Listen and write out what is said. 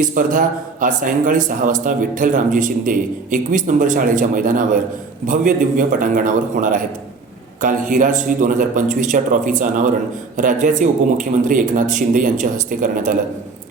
ही स्पर्धा आज सायंकाळी 6 वाजता विठ्ठल रामजी शिंदे 21 नंबर शाळेच्या मैदानावर भव्य दिव्य पटांगणावर होणार आहेत. काल हिराश्री 2025च्या ट्रॉफीचं अनावरण राज्याचे उपमुख्यमंत्री एकनाथ शिंदे यांच्या हस्ते करण्यात आलं.